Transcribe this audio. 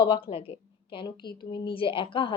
অবাক লাগে, কেন কি তুমি নিজে একা।